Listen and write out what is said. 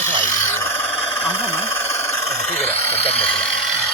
ถ่ายวิดีโอ เอาผมไหม พี่ก็ได้ผมแบตหมดไปแล้ว